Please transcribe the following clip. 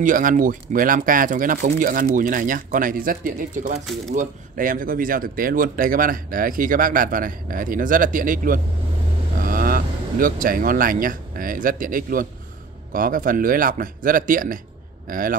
Nhựa ngăn mùi 15k trong cái nắp cống nhựa ngăn mùi như này nhá. Con này thì rất tiện ích cho các bác sử dụng luôn. Đây em sẽ có video thực tế luôn. Đây các bác này, đấy, khi các bác đặt vào này, đấy thì nó rất là tiện ích luôn. Đó, nước chảy ngon lành nhá. Đấy, rất tiện ích luôn. Có cái phần lưới lọc này, rất là tiện này. Đấy, lọc.